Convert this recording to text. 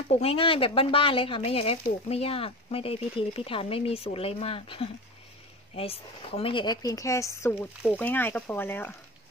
ปลูกง่ายๆแบบบ้านๆเลยค่ะแม่ใหญ่แอ๊กปลูกไม่ยากไม่ได้พิธีพิถันไม่มีสูตรอะไรมาก ไอ้ของแม่ใหญ่แอ๊กเพียงแค่สูตรปลูกง่ายๆก็พอแล้ว